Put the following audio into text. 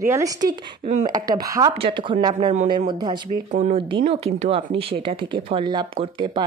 Realistic একটা ভাব যতক্ষণ না আপনার মনের মধ্যে আসবে, কোনো দিনও কিন্তু আপনি সেটা থেকে ফল লাভ করতে পারবেন।